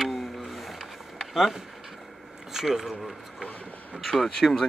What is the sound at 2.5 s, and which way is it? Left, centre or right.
Speech, centre.